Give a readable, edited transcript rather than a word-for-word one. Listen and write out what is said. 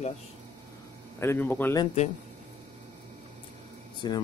Flash. Ahí le vi un poco el lente. Sin